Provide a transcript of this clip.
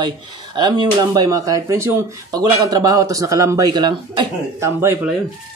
Alam niyo yung lambay mga ka-friends, yung pag wala kang trabaho tapos nakalambay ka lang. Ay, tambay pala yun.